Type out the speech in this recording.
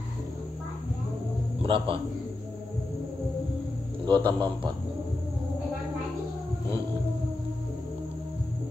Berapa? 2 tambah 4. 6 tadi.